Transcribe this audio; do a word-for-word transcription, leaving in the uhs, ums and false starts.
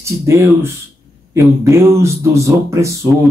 Deus é o Deus dos opressores.